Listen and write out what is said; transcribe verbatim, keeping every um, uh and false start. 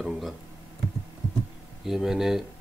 करूँगा। ये मैंने।